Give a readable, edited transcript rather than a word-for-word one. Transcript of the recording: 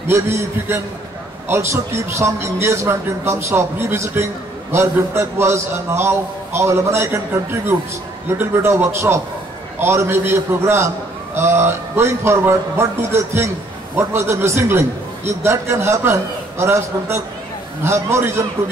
Maybe if you can also keep some engagement in terms of revisiting where BIMTECH was and how alumni can contribute, little bit of workshop or maybe a program going forward, what do they think, what was the missing link? If that can happen, perhaps BIMTECH have no reason to be.